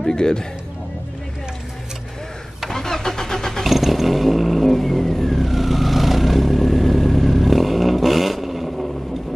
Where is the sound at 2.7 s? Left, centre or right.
Centre.